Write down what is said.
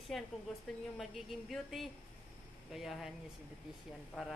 Kung gusto niyo magiging beauty, gayahan niyo si beautician para.